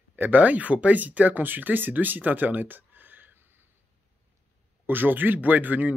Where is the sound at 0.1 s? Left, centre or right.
Right.